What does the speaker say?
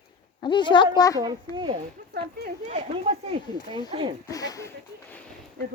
อันนี้ชัวร์กว่า สวนซี่ มันบ่ซี่ขึ้นไปซี่